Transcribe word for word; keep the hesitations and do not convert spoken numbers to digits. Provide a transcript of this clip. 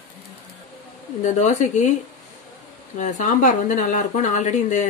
இந்த தோசைக்கு சாம்பார் வந்து நல்லாயிருக்கும். நான் ஆல்ரெடி இந்த